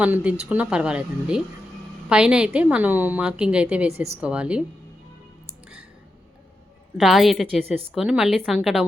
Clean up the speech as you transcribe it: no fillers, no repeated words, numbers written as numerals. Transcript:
మనం దించుకున్నా పర్వాలేదండి. పైన అయితే మనం మార్కింగ్ అయితే వేసేసుకోవాలి. డ్రా అయితే చేసేసుకొని మళ్ళీ సంక.